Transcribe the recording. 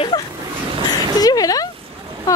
Did you hit him?